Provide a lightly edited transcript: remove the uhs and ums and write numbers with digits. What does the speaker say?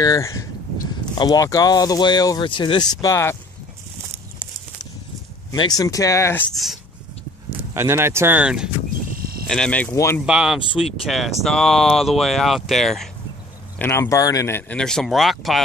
I walk all the way over to this spot, make some casts, and then I turn and I make one bomb sweep cast all the way out there, and I'm burning it. And there's some rock piles.